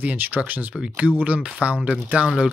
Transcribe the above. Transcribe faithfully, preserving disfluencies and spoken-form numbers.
The instructions, but we googled them, found them, downloaded.